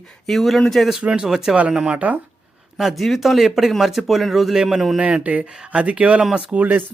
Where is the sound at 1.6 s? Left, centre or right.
Centre.